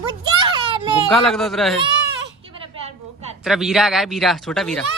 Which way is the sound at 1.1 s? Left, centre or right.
Centre.